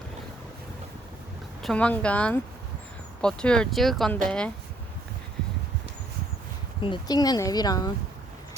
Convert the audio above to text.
조만간 머티리얼 찍을 건데, 근데 찍는 앱이랑.